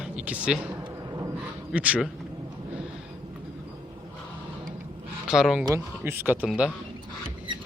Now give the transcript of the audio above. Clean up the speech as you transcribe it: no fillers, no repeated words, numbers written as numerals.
İkisi. Üçü. Karong'un üst katında.